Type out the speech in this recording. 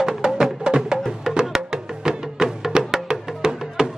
(no speech)